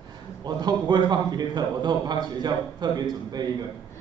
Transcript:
我都不会放别的，我都有帮学校特别准备一个。